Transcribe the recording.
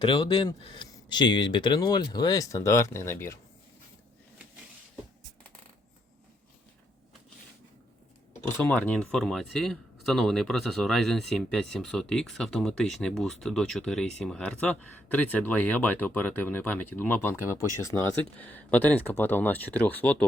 3.1, ще USB 3.0, весь стандартний набір. По сумарній інформації, встановлений процесор Ryzen 7 5700X, автоматичний буст до 4,7 Гц, 32 ГБ оперативної пам'яті двома банками по 16, материнська плата у нас 4 слотова.